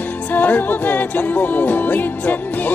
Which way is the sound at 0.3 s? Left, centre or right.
Left.